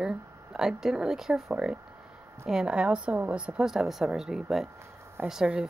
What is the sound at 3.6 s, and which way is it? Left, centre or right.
A woman's voice, centre.